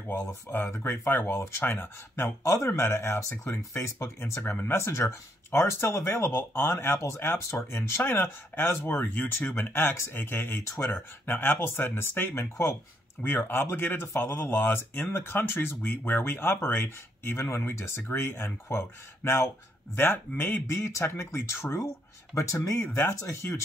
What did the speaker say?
The Great Firewall of China. Now, other Meta apps, including Facebook, Instagram, and Messenger, are still available on Apple's App Store in China, as were YouTube and X, aka Twitter. Now, Apple said in a statement, quote, "We are obligated to follow the laws in the countries where we operate, even when we disagree," end quote. Now, that may be technically true, but to me, that's a huge